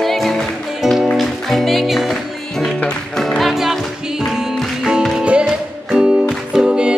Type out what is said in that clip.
I make you believe I got the key, yeah. So get